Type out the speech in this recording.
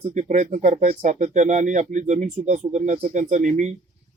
ते प्रयत्न करतायत सातत्यानं आणि आपली जमीन सुद्धा सुधारण्याचा त्यांचा नेहमी.